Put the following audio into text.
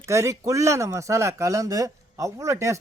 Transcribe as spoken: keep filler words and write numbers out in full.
கறிக்குள்ளே அந்த மசாலா கலந்து அவ்வளோ டேஸ்ட்.